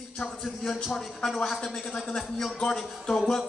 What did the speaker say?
Travel to the uncharted. I know I have to make it like they left me unguarded. Throw up.